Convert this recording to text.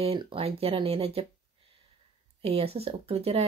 Waan jaranaynaa jab ayaa saas u kala jaraya.